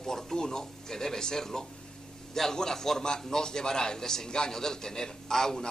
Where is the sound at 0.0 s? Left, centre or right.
Centre.